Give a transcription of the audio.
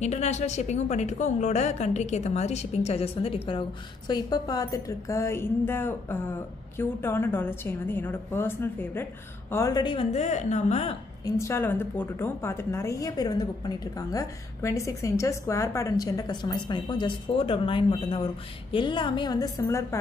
International ஷிப்பிங்கும் பண்ணிட்டுருக்கோம். உங்களோட கண்ட்ரிக்கு ஏற்ற மாதிரி ஷிப்பிங் சார்ஜஸ் வந்து டிஃபர் ஆகும். ஸோ இப்போ பார்த்துட்ருக்க இந்த க்யூட்டான டாலர் செயின் வந்து என்னோட personal favourite. Already வந்து நம்ம இன்ஸ்டாவில் வந்து போட்டுட்டோம். பார்த்துட்டு நிறைய பேர் வந்து புக் பண்ணிட்டு இருக்காங்க. 26 inches square pattern செயினில் கஸ்டமைஸ் பண்ணியிருக்கோம். ஜஸ்ட் 499 மட்டும்தான் வரும். எல்லாமே வந்து சிமிலர்.